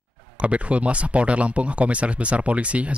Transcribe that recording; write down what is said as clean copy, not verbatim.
Kabid Humas Polda Lampung, Komisaris Besar Polisi